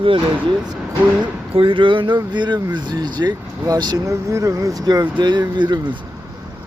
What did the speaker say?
Böleceğiz. Kuyruğunu birimiz yiyecek, başını birimiz, gövdeyi birimiz.